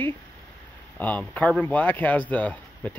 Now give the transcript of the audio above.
Carbon black has the